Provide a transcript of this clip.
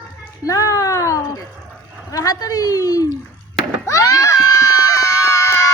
নাও, এবার হাতাড়ি।